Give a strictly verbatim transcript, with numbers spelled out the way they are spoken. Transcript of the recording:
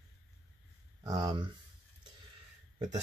Um, with the